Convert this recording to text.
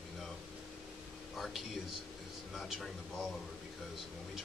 You know, our key is not turning the ball over, because when we